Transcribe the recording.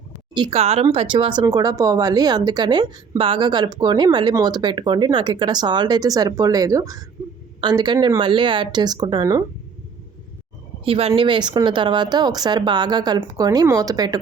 ఈ కారం పచ్చివాసన కూడా పోవాలి, అందుకనే బాగా కలుపుకొని మళ్ళీ మూత పెట్టుకోండి. నాకు ఇక్కడ సాల్ట్ అయితే సరిపోలేదు, అందుకని నేను మళ్ళీ యాడ్ చేసుకున్నాను. ఇవన్నీ వేసుకున్న తర్వాత ఒకసారి బాగా కలుపుకొని మూత పెట్టు.